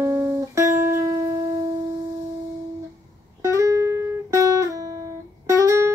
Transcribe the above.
(no speech)